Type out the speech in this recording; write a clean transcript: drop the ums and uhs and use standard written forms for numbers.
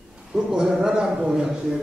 Suupohjan radan pohjaksi.